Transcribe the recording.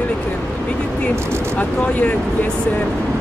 Prilike vidjeti, a to je gdje se